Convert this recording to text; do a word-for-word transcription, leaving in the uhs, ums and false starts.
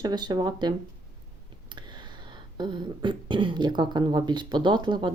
Вишивати, яка канва більш податлива.